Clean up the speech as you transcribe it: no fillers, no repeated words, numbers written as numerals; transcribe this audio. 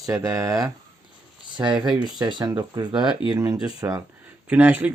Hissədə səhifə 189-da 20-ci sual. Günəşli.